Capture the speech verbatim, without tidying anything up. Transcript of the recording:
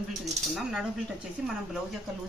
Belt తీసుకుందాం. నడుము belt వచ్చేసి మనం బ్లౌజ్ యొక్క లూజ్.